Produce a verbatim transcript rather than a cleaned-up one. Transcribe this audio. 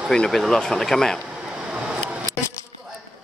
Queen will be the last one to come out.